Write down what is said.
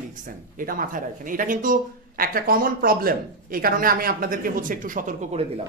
লিখছেন, এটা মাথায় রাখেন। এটা কিন্তু একটা কমন প্রবলেম, এই কারণে আমি আপনাদেরকে হচ্ছে একটু সতর্ক করে দিলাম।